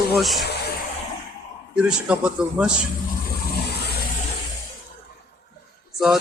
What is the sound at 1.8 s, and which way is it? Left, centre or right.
Speech, centre.